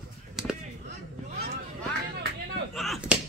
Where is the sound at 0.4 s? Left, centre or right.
Centre.